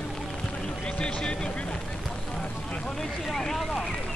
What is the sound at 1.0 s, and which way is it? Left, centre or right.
Vehicle, centre.